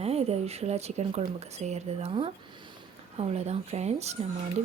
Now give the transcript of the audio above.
இது யூஸ்வலாக சிக்கன் குழம்புக்கு செய்கிறது தான். அவ்வளோதான் ஃப்ரெண்ட்ஸ். நம்ம வந்து.